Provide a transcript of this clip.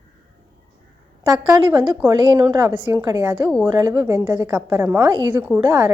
தக்காளி வந்து குழையணுன்ற அவசியம் கிடையாது. ஓரளவு வெந்ததுக்கு அப்புறமா இது கூட 1/2